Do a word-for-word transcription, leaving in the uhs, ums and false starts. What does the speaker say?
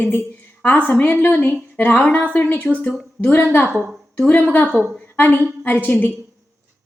ఆ సమయంలోనే రావణాసురుడిని చూస్తూ దూరంగా పో, దూరముగా పో అని అరిచింది.